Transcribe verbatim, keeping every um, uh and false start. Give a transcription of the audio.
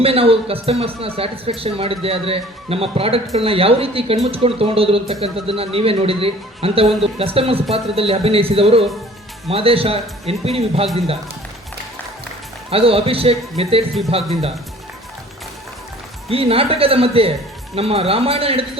ಒಮ್ಮೆ ನಾವು ಕಸ್ಟಮರ್ಸ್ನ ಸ್ಯಾಟಿಸ್ಫ್ಯಾಕ್ಷನ್ ಮಾಡಿದ್ದೆ ಆದರೆ ನಮ್ಮ ಪ್ರಾಡಕ್ಟ್ಗಳನ್ನ ಯಾವ ರೀತಿ ಕಣ್ಮುಚ್ಕೊಂಡು ತೊಗೊಂಡೋದ್ರು ಅಂತಕ್ಕಂಥದ್ದನ್ನ ನೀವೇ ನೋಡಿದ್ರಿ. ಅಂತ ಒಂದು ಕಸ್ಟಮರ್ಸ್ ಪಾತ್ರದಲ್ಲಿ ಅಭಿನಯಿಸಿದವರು ಮಾದೇಶ N P D ವಿಭಾಗದಿಂದ ಹಾಗೂ ಅಭಿಷೇಕ್ ಮೆಥಡ್ಸ್ ವಿಭಾಗದಿಂದ. ಈ ನಾಟಕದ ಮಧ್ಯೆ ನಮ್ಮ ರಾಮಾಯಣ ನಡೆದಿದ್ದು.